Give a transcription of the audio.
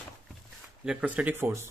Electrostatic force.